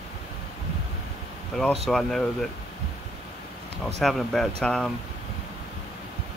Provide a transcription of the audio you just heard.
But also I know that I was having a bad time.